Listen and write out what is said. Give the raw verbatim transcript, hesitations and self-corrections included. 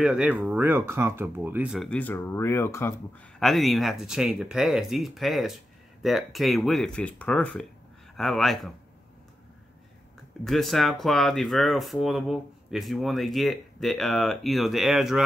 They're real comfortable. These are these are real comfortable. I didn't even have to change the pads. These pads that came with it fits perfect. I like them. Good sound quality, very affordable. If you want to get the uh, you know, the airdrop.